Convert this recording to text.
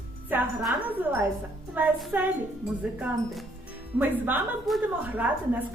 Ця гра називається "Веселі музиканти". Ми з вами будемо грати на